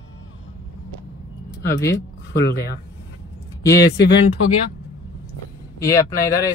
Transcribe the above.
अब ये खुल गया। ये एसी वेंट हो गया, ये अपना इधर।